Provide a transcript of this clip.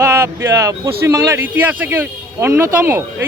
পশ্চিমবাংলার ইতিহাসে কি অন্যতম এই?